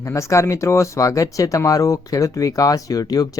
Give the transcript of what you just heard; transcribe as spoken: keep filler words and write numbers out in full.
નમસ્કાર મિત્રો, સ્વાગત છે તમારું ખેડૂત વિકાસ યુટ્યુબ.